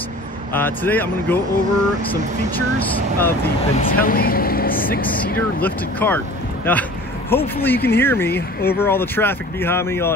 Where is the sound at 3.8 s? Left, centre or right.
Left.